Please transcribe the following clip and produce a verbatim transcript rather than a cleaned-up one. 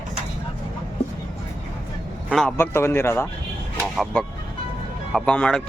ಅಣ್ಣ, ಹಬ್ಬಕ್ಕೆ ತಗೊಂಡಿರೋದಾ? ಹಾಂ, ಹಬ್ಬಕ್ಕೆ, ಹಬ್ಬ ಮಾಡಕ್ಕೆ.